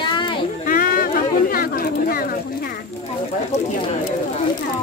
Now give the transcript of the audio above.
ค่ะขอบคุณค่ะขอบคุณค่ะขอบคุณค่ะ ขอบคุณค่ะ